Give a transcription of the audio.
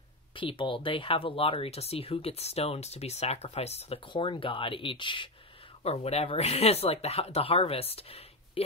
people. They have a lottery to see who gets stoned to be sacrificed to the corn god each, or whatever it is, like the harvest.